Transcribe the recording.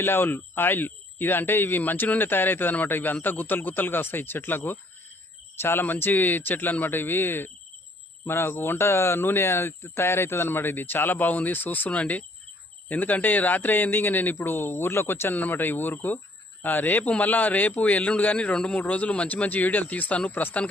Oil ఇది అంటే ఇవి మంచి నూనె తయారవుతుంది అనమాట. ఇవి అంతా గుత్తలు గుత్తలుగా వస్తాయి చెట్లకు. చాలా మంచి చెట్లు అనమాట ఇవి. మనకు వంట నూనె తయారవుతుంది అనమాట. ఇది చాలా బాగుంది, చూస్తుండండి. ఎందుకంటే రాత్రి అయింది, ఇంకా నేను ఇప్పుడు ఊర్లోకి వచ్చాను అనమాట. ఈ ఊరుకు రేపు మళ్ళా రేపు ఎల్లుండి కానీ 2-3 రోజులు మంచి మంచి వీడియోలు తీస్తాను. ప్రస్తుతానికి.